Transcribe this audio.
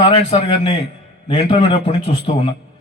Narayana sir గారిని నేను intermediate అప్పటి నుంచి చూస్తూ ఉన్నా.